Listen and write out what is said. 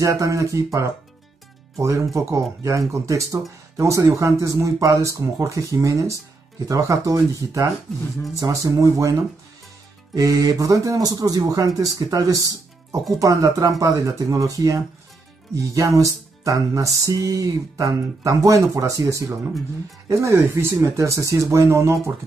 Ya también aquí, para poder un poco ya en contexto, tenemos a dibujantes muy padres como Jorge Jiménez, que trabaja todo en digital y se me hace muy bueno. Pero también tenemos otros dibujantes que tal vez ocupan la trampa de la tecnología y ya no es tan así, tan bueno, por así decirlo, ¿no? Es medio difícil meterse si es bueno o no, porque